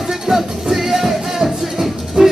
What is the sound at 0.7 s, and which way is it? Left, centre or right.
Music, centre.